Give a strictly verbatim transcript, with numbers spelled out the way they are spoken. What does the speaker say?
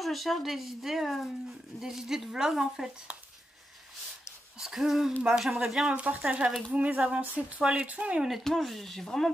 Je cherche des idées, euh, des idées de vlog en fait. Parce que bah, j'aimerais bien partager avec vous mes avancées de toile et tout, mais honnêtement, j'ai vraiment